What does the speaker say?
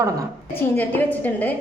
തുടങ്ങാം. ചീഞ്ചട്ടി വെച്ചിട്ടുണ്ട്.